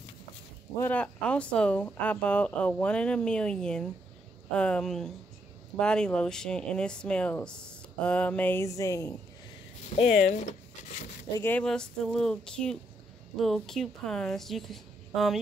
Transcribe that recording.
I bought a 1 in a million body lotion, and it smells amazing. And they gave us the little cute little coupons. You